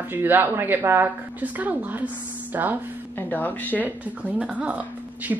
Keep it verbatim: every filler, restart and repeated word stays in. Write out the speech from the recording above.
I have to do that when I get back. Just got a lot of stuff and dog shit to clean up. She